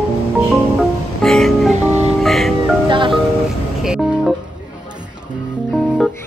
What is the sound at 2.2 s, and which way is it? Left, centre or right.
Music, centre.